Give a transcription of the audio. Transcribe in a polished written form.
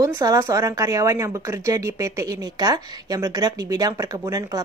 Salah seorang karyawan yang bekerja di PT Ineka yang bergerak di bidang perkebunan kelapa.